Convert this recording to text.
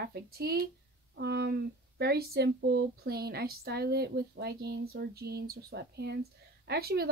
Graphic tee. Very simple, plain. I style it with leggings or jeans or sweatpants. I actually really